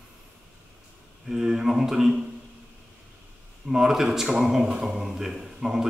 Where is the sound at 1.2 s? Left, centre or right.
Centre.